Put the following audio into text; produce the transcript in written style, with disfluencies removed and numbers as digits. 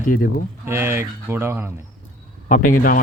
দিয়ে দেব। এক গোড়াও হানা নেই। আপনি কিন্তু আমার।